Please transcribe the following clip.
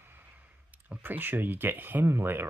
I'm pretty sure you get him later